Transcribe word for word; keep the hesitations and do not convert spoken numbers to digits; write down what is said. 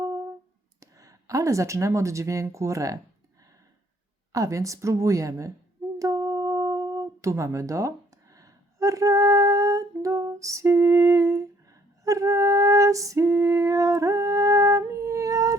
Ale zaczynamy od dźwięku re. A więc spróbujemy. Do. Tu mamy do. Re, do, si, re, si, re, mi,